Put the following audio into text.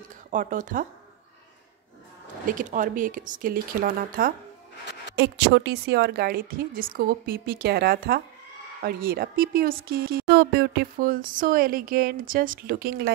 Auto था, लेकिन और भी एक उसके लिए खिलौना था। एक छोटी सी और गाड़ी थी जिसको वो पीपी कह रहा था, और ये रहा पीपी उसकी। So beautiful, so elegant, just looking like.